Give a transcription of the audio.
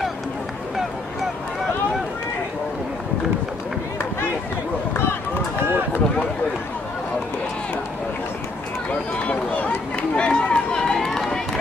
I worked with him one day out there. Right before.